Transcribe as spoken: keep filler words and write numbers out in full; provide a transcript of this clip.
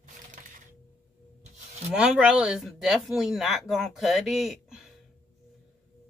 One roll is definitely not gonna cut it.